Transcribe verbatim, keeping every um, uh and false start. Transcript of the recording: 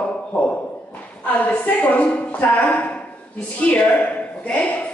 Hold. And the second tag is here, okay?